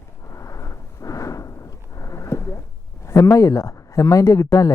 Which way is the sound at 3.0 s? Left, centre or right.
Left.